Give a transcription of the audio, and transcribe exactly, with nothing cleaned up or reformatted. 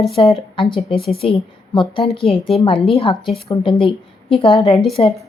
Sir అని చెప్పేసేసి మొత్తానికి అయితే మళ్ళీ హక్ చేసుకుంటుంది. ఇక రండి సార్.